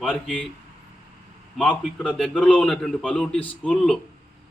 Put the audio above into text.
వారికి మాకు ఇక్కడ దగ్గరలో ఉన్నటువంటి పలుటి స్కూల్లో